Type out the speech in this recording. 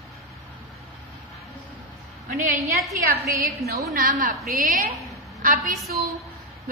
અને અહીંયાથી આપણે એક નવું નામ આપણે આપીશું.